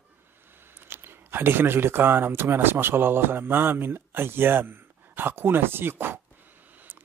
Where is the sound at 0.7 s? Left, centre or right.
Right.